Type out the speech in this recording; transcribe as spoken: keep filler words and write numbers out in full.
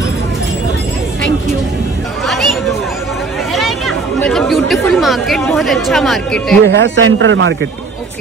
Thank you. मतलब beautiful market, बहुत अच्छा मार्केट है। ये है सेंट्रल मार्केट।